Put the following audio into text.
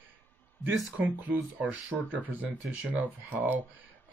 This concludes our short representation of how